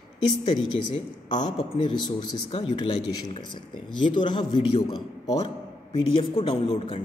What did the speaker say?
इस तरीके से आप अपने रिसोर्सेज का यूटिलाइजेशन कर सकते हैं। ये तो रहा वीडियो का और PDF को डाउनलोड करने।